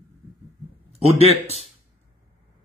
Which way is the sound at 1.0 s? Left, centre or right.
Right.